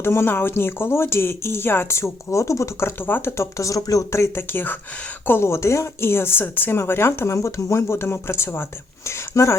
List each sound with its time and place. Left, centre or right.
0.0 s speech: left
3.1 s speech: left